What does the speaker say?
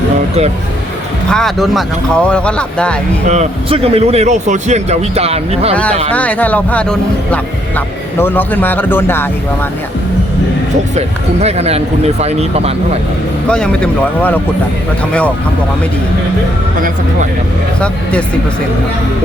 เกิด พลาดโดนหมัดของเขาเราก็หลับได้พี่ ซึ่งก็ไม่รู้ในโลกโซเชียลจะวิจารณ์วิพากษ์วิจารณ์ ใช่ถ้าเราพลาดโดนหลับโดนน็อกขึ้นมาก็โดนด่าอีกประมาณเนี้ย ชกเสร็จคุณให้คะแนนคุณในไฟต์นี้ประมาณเท่าไหร่ครับ ก็ยังไม่เต็มร้อยเพราะว่าเรากดดันเราทำไม่ออกทำออกมาไม่ดี ประมาณสักเท่าไหร่ครับ สัก70%ครับ